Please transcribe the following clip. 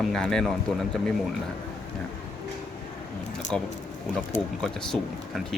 ำงานแน่นอนตัวนั้นจะไม่หมุนนะฮะ แล้วก็อุณหภูมิก็จะสูงทันที